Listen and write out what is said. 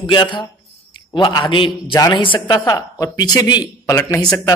गया था। वह आगे जा नहीं सकता था और पीछे भी पलट नहीं सकता।